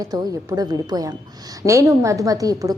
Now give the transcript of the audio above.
ఎప్పుడో విడిపోయాం. నేను మధుమతి ఇప్పుడు.